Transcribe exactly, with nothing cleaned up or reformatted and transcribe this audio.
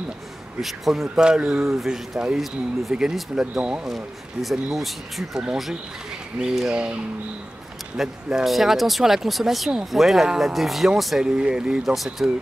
Et je ne prône pas le végétarisme ou le véganisme là-dedans, hein. Les animaux aussi tuent pour manger. Mais euh, la, la, faire attention à la consommation, en fait. à... Ouais, la, la déviance, elle est, elle est dans cette...